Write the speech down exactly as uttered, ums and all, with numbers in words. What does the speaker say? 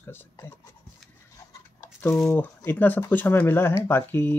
कर सकते हैं। तो इतना सब कुछ हमें मिला है। बाकी।